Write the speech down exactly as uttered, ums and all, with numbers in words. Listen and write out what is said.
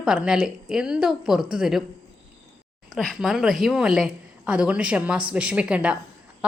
പറഞ്ഞാൽ എന്തോ പുറത്തു തരും. റഹ്മാനും റഹീമുമല്ലേ, അതുകൊണ്ട് ഷമ്മാസ് വിഷമിക്കണ്ട.